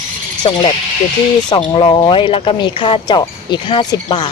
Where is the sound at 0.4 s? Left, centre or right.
Centre.